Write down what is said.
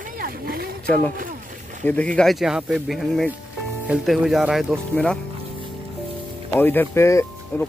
चलो ये देखिए गाइस, यहाँ पे बिहन में खेलते हुए जा रहा है दोस्त मेरा। और इधर पे।